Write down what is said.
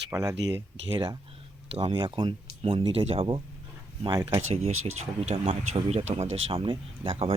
গাছপালা দিয়ে ঘেরা। তো আমি এখন মন্দিরে যাব, মায়ের কাছে গিয়ে সেই ছবিটা, মায়ের ছবিটা তোমাদের সামনে দেখাবার।